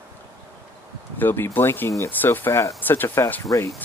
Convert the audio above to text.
They'll be blinking at such a fast rate.